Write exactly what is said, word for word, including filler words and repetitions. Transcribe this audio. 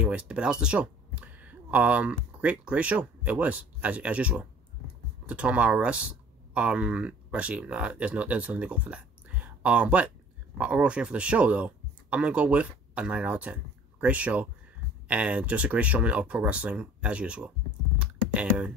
Anyways, but that was the show. Um, great, great show. It was, as as usual. The Tomorrow Rest. Um, actually, uh, there's no, there's nothing to go for that. Um, but my overall rating for the show, though, I'm gonna go with a nine out of ten. Great show, and just a great showing of pro wrestling as usual. And.